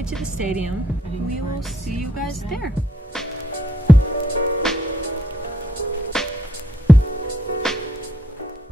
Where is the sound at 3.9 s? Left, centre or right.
Centre.